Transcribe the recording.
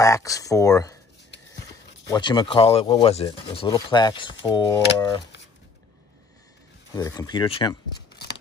Plaques for whatchamacallit, what was it? Those little plaques for, was it a computer chip?